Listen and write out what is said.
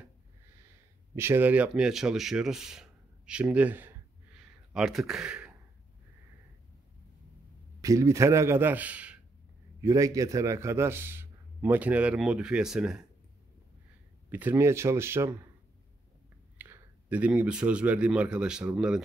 Bir şeyler yapmaya çalışıyoruz. Şimdi artık pil bitene kadar, yürek yetene kadar makinelerin modifiyesini bitirmeye çalışacağım. Dediğim gibi söz verdiğim arkadaşlar, bunların